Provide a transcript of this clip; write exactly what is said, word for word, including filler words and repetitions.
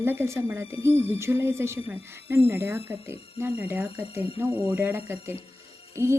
ಕೆಲಸ ಮಾಡತ್ತೀನಿ. ಹಿಂಗೆ ವಿಜುವಲೈಸೇಷನ್ ಮಾಡಿ, ನಾನು ನಡ್ಯಾಕತ್ತೇನೆ, ನಾನು ನಡ್ಯಾಕತ್ತೇನೆ, ನಾವು ಓಡಾಡಕತ್ತೇನೆ. ಈ.